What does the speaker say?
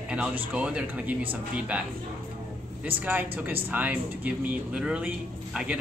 And I'll just go in there and kind of give you some feedback. This guy took his time to give me literally, I get